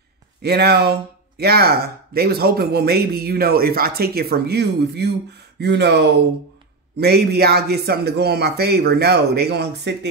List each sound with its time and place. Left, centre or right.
0.4 s speech: right